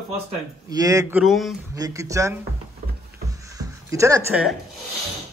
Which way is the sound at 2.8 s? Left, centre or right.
Right.